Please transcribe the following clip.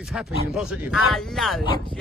It's happy and positive. Loads.